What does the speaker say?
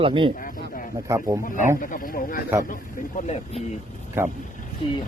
หลักนี้นะครับผมเอา นะครับผมบอกง่าย ครับ เป็นคนแรกที่ ครับ ที่